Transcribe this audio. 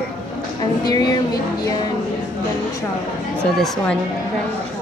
Anterior, median, ventral. So this one. Ventral.